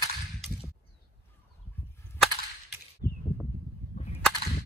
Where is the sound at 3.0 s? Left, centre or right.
Left.